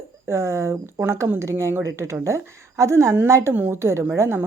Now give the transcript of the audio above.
ഉണക്കമുന്തിരിങ്ങയും കൂടി ഇട്ടിട്ടുണ്ട്. അത് നന്നായിട്ട് മൂത്ത് വരുമ്പോൾ.